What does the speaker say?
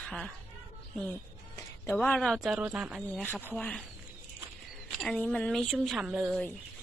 ค่ะ นี่ แต่ว่าเราจะรดน้ำอันนี้นะคะ เพราะว่า อันนี้มันไม่ชุ่มฉ่ำเลย